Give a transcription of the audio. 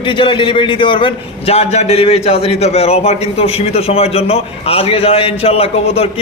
জেলায় ডেলিভারি নিতে পারবেন, যার যার ডেলিভারি চার্জ নিতে হবে। আর অফার কিন্তু সীমিত সময়ের জন্য। আজকে যারা ইনশাল্লাহ কবুতর।